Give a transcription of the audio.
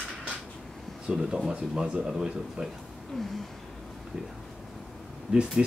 So the dog must be muzzled, otherwise it'll bite. Okay. This